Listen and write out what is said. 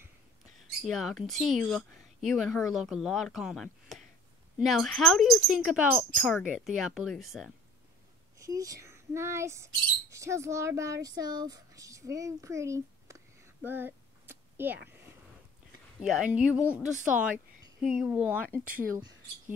Yeah, I can see you and her look a lot in common. Now, how do you think about Target, the Appaloosa? She's nice. She tells a lot about herself. She's very pretty. But, yeah. Yeah, and you won't decide who you want until